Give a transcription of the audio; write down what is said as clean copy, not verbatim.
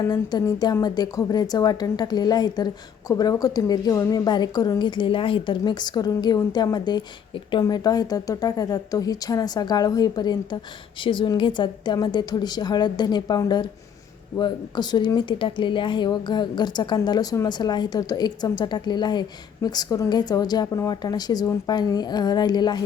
नंतर त्यामध्ये खोबऱ्याचं वाटण टाकलेलं आहे. तर खोबरं व कोथिंबीर घेऊन मी बारीक करून घेतलेलं आहे. तर मिक्स करून घेऊन त्यामध्ये एक टोमॅटो आहे तर तो टाकायचा, तोही छान असा गाळ होईपर्यंत शिजवून घ्यायचा. त्यामध्ये थोडीशी हळद, धने पावडर व कसुरी मेथी टाकलेली आहे व घरचा कांदा लसूण मसाला आहे तर तो 1 चमचा टाकलेला आहे. मिक्स करून घ्यायचा व जे आपण वाटाणा शिजवून पाणी राहिलेलं आहे.